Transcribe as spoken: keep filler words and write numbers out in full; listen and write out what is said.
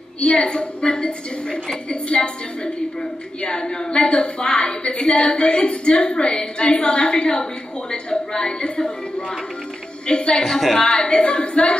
Yeah, it's, but it's different. It, it slaps differently, bro. Yeah, no. Like the vibe, it's, it's different. It's different. Like, in South Africa, we call it a braai. Let's have a braai. It's like a vibe. It's a